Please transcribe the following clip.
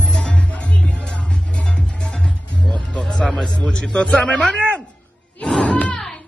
Вот тот самый случай, тот самый момент!